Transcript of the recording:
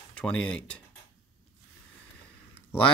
28.